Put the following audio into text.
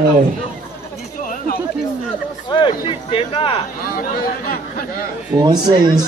我们摄影。